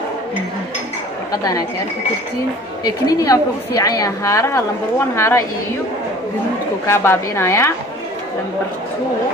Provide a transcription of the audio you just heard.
Warqadan aa ka arki kartiin. Kaniiniga wuxuu u fiican yahay haaraha. Number one, haaraha iyo gaduudku kaa baabi'inayaa. Number two.